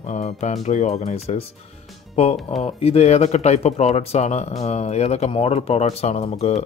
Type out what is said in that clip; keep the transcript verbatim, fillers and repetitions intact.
Pantry organisers. അപ്പോൾ ഇത് ഏതൊക്കെ type of products ആണ്, ഏതൊക്കെ മോഡൽ പ്രോഡക്ട്സ് ആണ് നമുക്ക്.